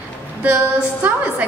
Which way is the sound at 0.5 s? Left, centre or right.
Right.